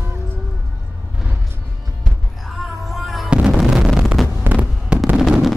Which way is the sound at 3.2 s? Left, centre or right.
Centre.